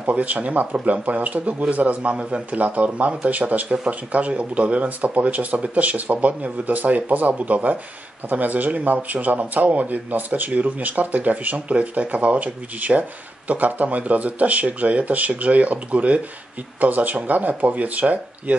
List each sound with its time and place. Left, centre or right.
0.0 s speech: right